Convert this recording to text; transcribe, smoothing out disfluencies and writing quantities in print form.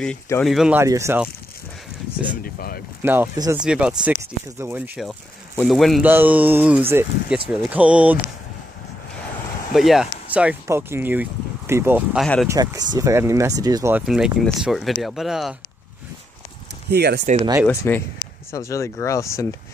Don't even lie to yourself. 75. No, this has to be about 60 because the wind chill. When the wind blows, it gets really cold. But yeah, sorry for poking you people. I had to check see if I got any messages while I've been making this short video. But he gotta stay the night with me. It sounds really gross, and